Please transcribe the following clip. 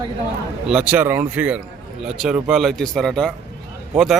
1,00,000 round figure, 1,00,000 రూపాయలు అయితే ఇస్తారట. పోతా.